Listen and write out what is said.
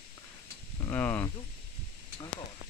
Nah.